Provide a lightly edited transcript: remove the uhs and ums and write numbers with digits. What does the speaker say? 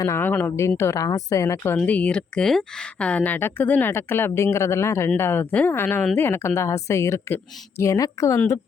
ஆகணும் அப்படின்ட்டு ஒரு ஆசை எனக்கு வந்து இருக்குது. நடக்குது நடக்கலை அப்படிங்கிறதெல்லாம் ரெண்டாவது. ஆனால் வந்து எனக்கு அந்த ஆசை இருக்குது. எனக்கு வந்து.